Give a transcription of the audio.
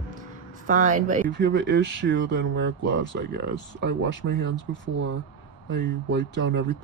Fine, but if you have an issue, then wear gloves, I guess. I wash my hands before I wipe down everything.